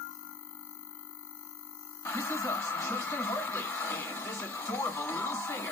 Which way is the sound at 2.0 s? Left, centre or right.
Left.